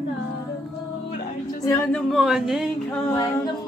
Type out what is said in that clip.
When the morning comes.